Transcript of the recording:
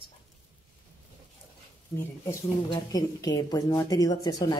Miren, es un lugar que pues no ha tenido acceso a nadie.